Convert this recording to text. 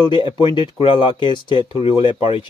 Te appointed kura la case te dhuribole parise.